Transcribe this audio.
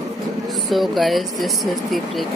So guys, this is the breakfast.